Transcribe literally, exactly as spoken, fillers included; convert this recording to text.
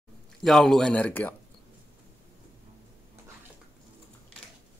Jallu Energia.